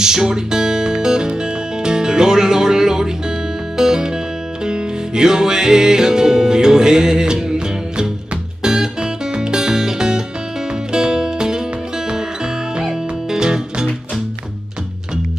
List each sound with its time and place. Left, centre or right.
0.0 s music: centre
8.6 s music: centre
12.7 s music: centre